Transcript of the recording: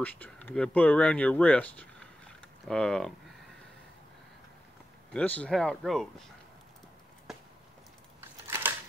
They put around your wrist. This is how it goes.